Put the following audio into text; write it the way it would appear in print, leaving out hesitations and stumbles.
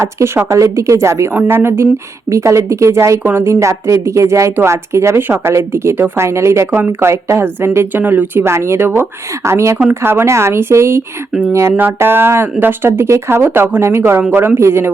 আজকে সকালের দিকে যাবে, অন্যান্য দিন বিকালের দিকে যাই, কোনো দিন রাত্রের দিকে যাই, তো আজকে যাবে সকালের দিকে। তো ফাইনালি দেখো আমি কয়েকটা হাজব্যান্ডের জন্য লুচি বানিয়ে দেবো। আমি এখন খাবো না, আমি সেই 9টা 10টার দিকে খাবো, তখন আমি গরম গরম ভেজে নেবো।